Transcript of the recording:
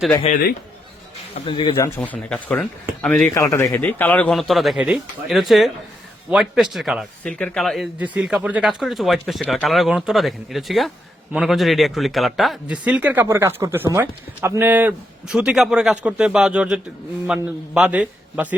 দেখাই দিই, আপনি এদিকে যান, সমস্যা নেই, কাজ করেন। আমি এদিকে কালারটা দেখাই দিই, কালারের ঘনত্বটা দেখাই দিই। এটা হচ্ছে হোয়াইট পেস্টের কালার, সিল্কের কালার, যে সিল্ক কাপড় যে কাজ করে, এটা হচ্ছে হোয়াইট পেস্টের কালার। কালারের ঘনত্বটা দেখেন, এটা হচ্ছে গিয়া মনে করেন যে রেডি অ্যাক্রিলিক কালারটা। যে সিল্কের কাপড়ে কাজ করতে সময় আপনি সুতি কাপড়ে কাজ করতে বা জর্জেট মানে বাদে বা।